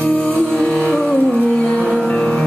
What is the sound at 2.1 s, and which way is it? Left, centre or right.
Music, centre.